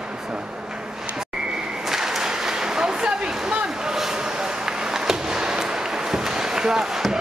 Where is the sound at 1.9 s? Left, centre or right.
Centre.